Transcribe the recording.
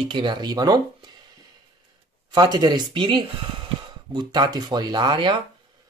Che vi arrivano. Fate dei respiri, buttate fuori l'aria.